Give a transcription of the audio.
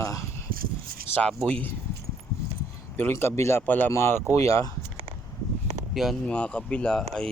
Saboy. Pero yung kabila pala mga kuya, yan mga kabila ay.